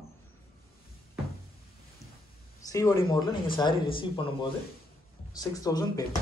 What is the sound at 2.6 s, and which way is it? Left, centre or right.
Speech, centre.